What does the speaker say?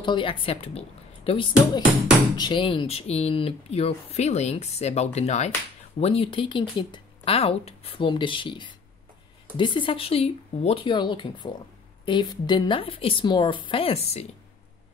Totally acceptable. There is no change in your feelings about the knife when you're taking it out from the sheath. This is actually what you are looking for. If the knife is more fancy,